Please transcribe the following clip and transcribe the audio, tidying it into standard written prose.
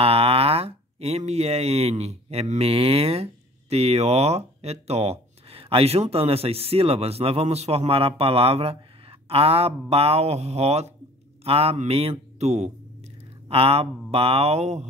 A, M, E, N é men, T, O é tó. Aí, juntando essas sílabas, nós vamos formar a palavra abalroamento. Abalroamento.